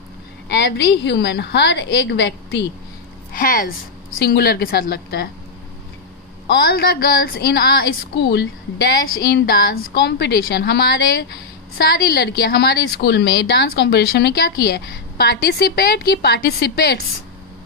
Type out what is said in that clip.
Every human, हर एक व्यक्ति, has singular के साथ लगता है। All the girls in our school dash in dance competition. हमारे सारी लड़कियां हमारे स्कूल में डांस कंपटीशन में क्या किया है? पार्टिसिपेट की पार्टिसिपेट्स?